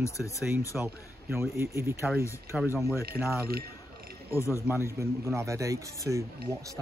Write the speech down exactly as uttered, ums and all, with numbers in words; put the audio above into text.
To the team. So, you know, if, if he carries carries on working hard, us as management, we're going to have headaches to what.